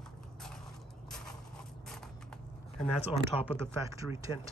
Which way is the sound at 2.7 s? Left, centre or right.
Centre.